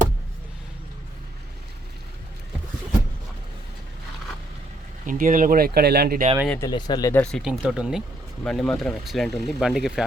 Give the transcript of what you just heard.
ఇంటీరియర్లో కూడా ఎక్కడ ఎలాంటి డ్యామేజ్ అయితే లేదు sir. Leather seating తోటి ఉంది. బండి మాత్రం ఎక్సలెంట్ ఉంది. బండికి.